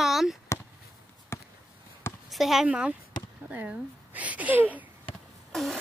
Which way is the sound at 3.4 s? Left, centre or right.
Centre.